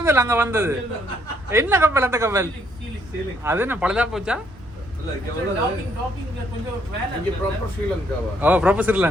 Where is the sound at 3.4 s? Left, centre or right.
Centre.